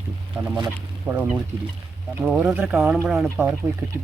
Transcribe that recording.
കാരണം വന്ന പുഴ ഒന്നുകൂടി തിരി. നമ്മൾ ഓരോരുത്തരെ കാണുമ്പോഴാണ് ഇപ്പോൾ അവരെ പോയി കെട്ടി.